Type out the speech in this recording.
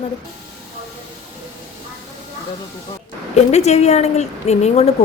എന്റെ ചെവിയാണെങ്കിൽ നിന്നെയും കൊണ്ട്.